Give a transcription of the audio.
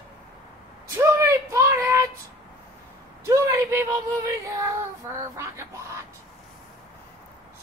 Too many potheads! Too many people moving here for fucking pot.